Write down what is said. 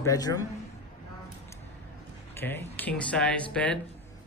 Bedroom. Okay, king size bed.